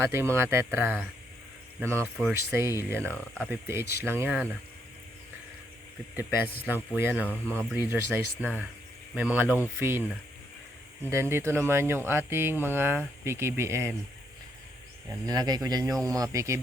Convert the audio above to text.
Ating mga tetra na mga for sale, yan o. 50H lang yan. 50 pesos lang po yan o. Mga breeder size na. May mga long fin. And then dito naman yung ating mga PKBM. Yan, nilagay ko dyan yung mga PKBM.